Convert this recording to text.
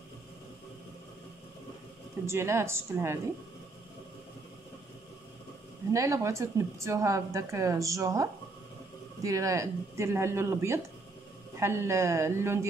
كتجي على هذا الشكل هذه. هنا الا بغيتو تنبتوها بداك الجوهر دير لها اللون الأبيض بحال اللون.